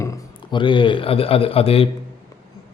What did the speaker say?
ஒரே அது அது அதே.